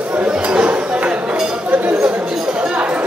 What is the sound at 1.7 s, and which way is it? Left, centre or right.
Chatter, right.